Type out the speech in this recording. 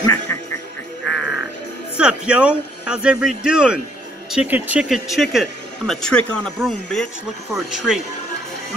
What's up, yo? How's everybody doing? Chicka, chicka, chicka. I'm a trick on a broom, bitch, looking for a treat.